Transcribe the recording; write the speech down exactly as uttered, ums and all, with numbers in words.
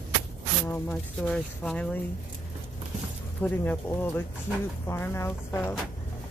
Now my store is finally putting up all the cute farmhouse stuff.